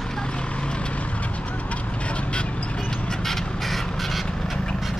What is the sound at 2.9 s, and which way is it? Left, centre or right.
Vehicle, centre.